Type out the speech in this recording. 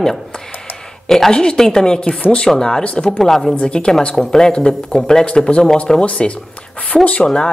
A gente tem também aqui funcionários. Eu vou pular vendas aqui, que é mais complexo, depois eu mostro para vocês. Funcionário.